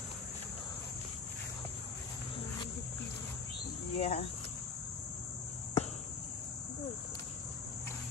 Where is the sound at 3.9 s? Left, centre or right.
Centre.